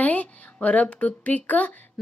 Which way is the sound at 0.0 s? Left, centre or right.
Left.